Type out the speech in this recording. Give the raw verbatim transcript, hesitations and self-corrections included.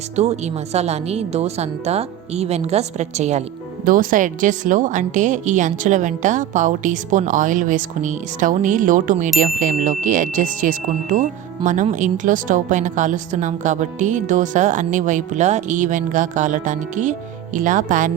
ఈ మసాలాని దోశ అంతా ఈవెన్గా స్ప్రెడ్ చేయాలి. దోశ ఎడ్జెస్లో, అంటే ఈ అంచుల వెంట పావు tea spoon oil వేసుకుని స్టవ్ని లో టు మీడియం ఫ్లేమ్లోకి అడ్జస్ట్ చేసుకుంటూ, మనం ఇంట్లో స్టవ్ పైన కాలుస్తున్నాం కాబట్టి దోశ అన్ని వైపులా ఈవెన్గా కాలటానికి ఇలా ప్యాన్.